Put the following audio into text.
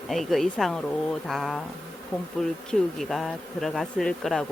이거 이상으로 다 봄불 키우기가 들어갔을 거라고.